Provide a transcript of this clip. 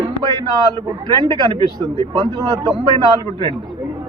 94 trend కనిపిస్తుంది. 1994 trend.